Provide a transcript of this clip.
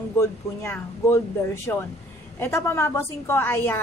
Gold po niya, gold version. Ito po mga bossing ko ay